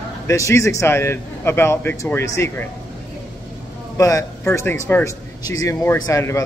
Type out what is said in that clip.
That she's excited about Victoria's Secret. But first things first, she's even more excited about